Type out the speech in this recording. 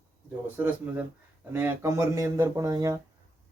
જો સરસ મજાનું. અને કમરની અંદર પણ અહીંયા.